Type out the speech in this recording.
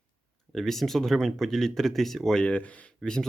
800 гривень поділіть 3000, ой, 800.